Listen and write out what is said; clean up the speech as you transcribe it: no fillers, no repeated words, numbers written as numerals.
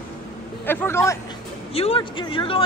If we're going, you're going.